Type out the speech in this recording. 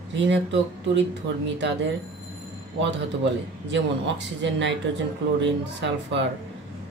ঋণাত্মক তড়িৎধর্মী তাদের অধাতু বলে, যেমন oxygen, nitrogen, chlorine, sulphur.